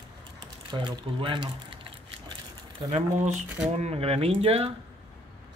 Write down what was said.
Pero pues bueno. Tenemos un Greninja.